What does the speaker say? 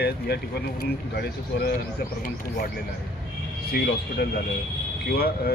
आहेत, या ठिकाणावरून गाडीच्या चोऱ्यांचं प्रमाण खूप वाढलेलं आहे. सिव्हिल हॉस्पिटल झालं किंवा